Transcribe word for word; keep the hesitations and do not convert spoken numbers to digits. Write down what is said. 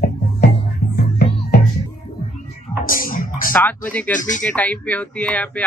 सात बजे गर्मी के टाइम पे होती है यहाँ पे।